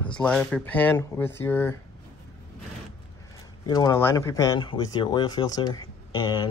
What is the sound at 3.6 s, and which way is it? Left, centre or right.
Speech, centre.